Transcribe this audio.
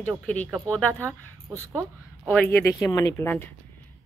जो फ्री का पौधा था उसको। और ये देखिए मनी प्लांट।